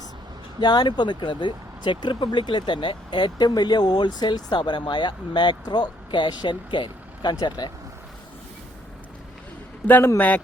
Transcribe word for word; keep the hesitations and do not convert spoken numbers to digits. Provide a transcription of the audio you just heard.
ഞാനിപ്പോൾ നിൽക്കുന്നത് ചെക്ക് റിപ്പബ്ലിക്കിലെ തന്നെ ഏറ്റവും വലിയ ഹോൾസെയിൽ സ്ഥാപനമായ macro cash and carry. കാണിച്ചേട്ടെ, ഇതാണ്.